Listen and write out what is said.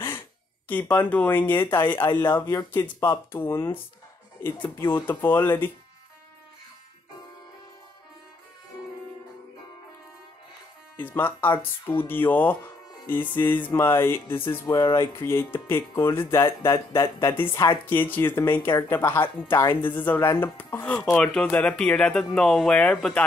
Keep on doing it. I love your Kidz Bop tunes. It's beautiful. It's my art studio. This is where I create the pickles. That is Hat Kid. She is the main character of A Hat in Time. This is a random portal that appeared out of nowhere, but